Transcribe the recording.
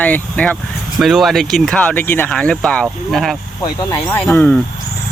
นะครับ ไม่รู้ว่าได้กินข้าวได้กินอาหารหรือเปล่านะครับ ปล่อยตอนไหนน้อยเนาะ อืม